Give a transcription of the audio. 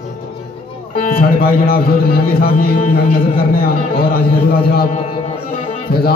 ساڑے بھائی جناب چوہدری جہانگیر صاحب جی، انہاں نی نذر کرنے آں، اور حاجی نور اللہ جناب فیضان۔